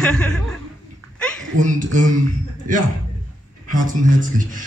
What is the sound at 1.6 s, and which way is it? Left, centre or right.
Speech, right.